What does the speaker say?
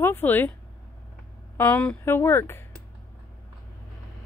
Hopefully, he'll work.